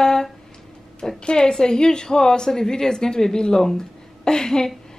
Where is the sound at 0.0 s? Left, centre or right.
Left.